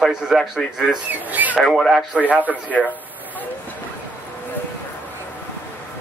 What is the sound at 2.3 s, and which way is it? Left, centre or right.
Speech, right.